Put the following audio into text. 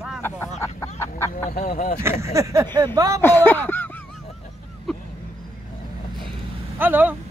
Bambola! Alo?